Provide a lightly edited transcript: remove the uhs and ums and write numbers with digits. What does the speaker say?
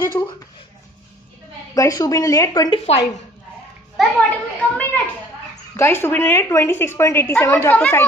Guys सुबी ने लिया 25। गाइस सुबी ने लिया 26.87 जो आपको साइड।